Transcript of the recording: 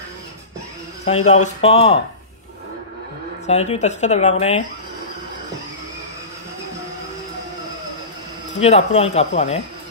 지안이도 하고 싶어? 지안이 좀 이따 시켜달라 그래. 두 개 다 앞으로 하니까 앞으로 가네.